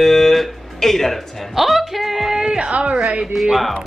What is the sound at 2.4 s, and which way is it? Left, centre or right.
Speech, right.